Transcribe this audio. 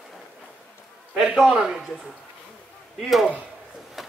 Perdonami, Gesù. Io.